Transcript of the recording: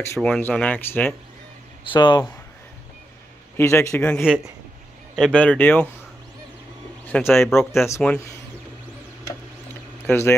Extra ones on accident. So he's actually gonna get a better deal since I broke this one, because they